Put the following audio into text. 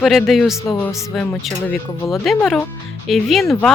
Передаю слово своєму чоловіку Володимиру, і він вам.